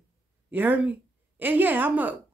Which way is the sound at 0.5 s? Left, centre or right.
Right.